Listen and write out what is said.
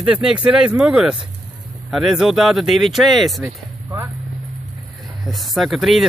Trīsdesmitnieks ir aiz muguras. Ar rezultātu 2,40. Ko? Es saku, 30.